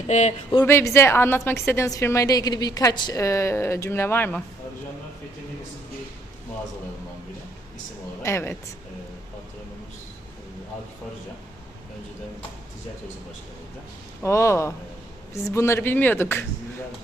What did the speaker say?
Uğur Bey, bize anlatmak istediğiniz firma ile ilgili birkaç cümle var mı? Arıcanlar Fethiye'nin eski mağazalarından biri isim olarak. Evet. Patronumuz Akif Arıcan. Önceden Ticaret Odası Başkanıydı. Oo, biz bunları bilmiyorduk. Biz yıllarca